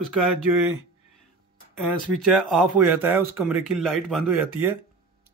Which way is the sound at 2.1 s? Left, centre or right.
Centre.